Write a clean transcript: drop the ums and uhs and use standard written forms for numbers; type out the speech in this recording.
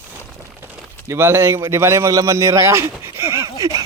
Di bale maglaman nira ka.